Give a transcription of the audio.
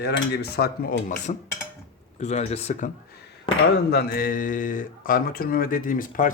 Herhangi bir sarkma olmasın. Güzelce sıkın. Ardından armatür meme dediğimiz parça.